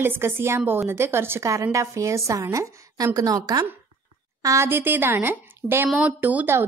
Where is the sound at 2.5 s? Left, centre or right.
Right.